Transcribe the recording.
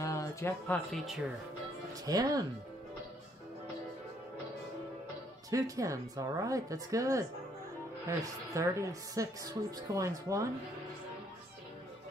Jackpot feature. 10. 2 tens. All right, that's good. There's 36 sweeps coins won.